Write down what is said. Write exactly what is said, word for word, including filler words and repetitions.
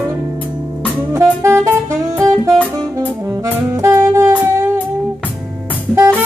(no speech)